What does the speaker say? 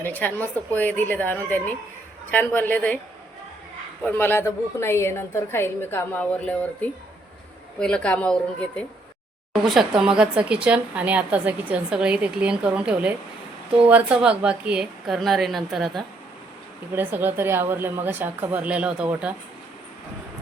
आणि छान मस्त पोहे दिलेत आणून त्यांनी, छान बनले ते. पण मला आता भूक नाही आहे, नंतर खाईल मी काम आवरल्यावरती. पहिलं काम आवरून घेते. बघू शकता मगाचा किचन आणि आताचा किचन सगळं इथे क्लीन करून ठेवले. तो वरचा भाग बाकी आहे, करणार आहे नंतर. आता इकडे सगळं तरी आवरलं. मग अख्खा भरलेला होता ओटा.